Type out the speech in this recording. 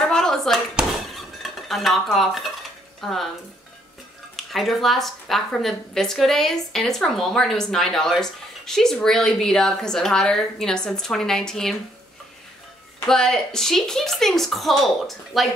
Bottle is like a knockoff Hydro Flask back from the VSCO days, and it's from Walmart and it was $9. She's really beat up because I've had her, you know, since 2019. But she keeps things cold. Like,